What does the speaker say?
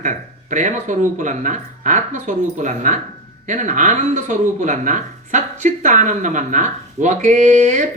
అంటారు. ప్రేమ స్వరూపులన్నా, ఆత్మస్వరూపులన్నా, ఏనన్నా ఆనంద స్వరూపులన్నా, సచ్చిత్ ఆనందమన్నా ఒకే.